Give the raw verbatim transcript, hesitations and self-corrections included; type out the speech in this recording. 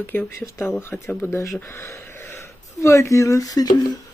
Как я вообще встала хотя бы даже в одиннадцать.